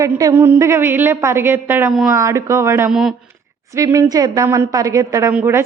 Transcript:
అంటే ముందుగా వీళ్ళే పరిగెత్తడము, ఆడుకోవడము, స్విమ్మింగ్ చేద్దామని పరిగెత్తడం కూడా.